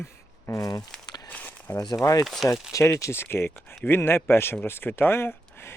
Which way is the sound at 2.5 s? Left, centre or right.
Left.